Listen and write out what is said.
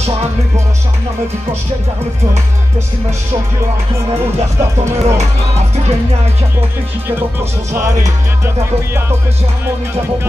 Ανήφορος σαν να με δίχως χέρια γλυφτό. Και στη Μεσόγειο ακούνε ουρλιαχτά το νερό. Αυτή η γενιά έχει αποτύχει και το κόστος βαρύ. Γιατί από κάτω παίζει αμόνι και από